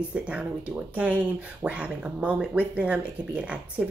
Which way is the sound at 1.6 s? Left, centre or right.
Right.